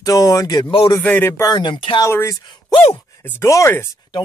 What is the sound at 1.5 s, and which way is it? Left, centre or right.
Speech, left.